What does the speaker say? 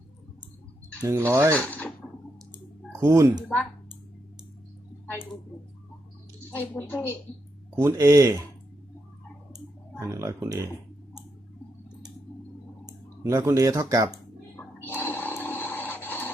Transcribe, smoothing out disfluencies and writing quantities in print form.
100คูณ ไอ้บุเต้ คูณ A 100คูณ A 100คูณ A เท่ากับ